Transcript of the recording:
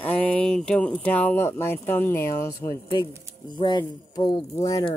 I don't doll up my thumbnails with big red bold letters.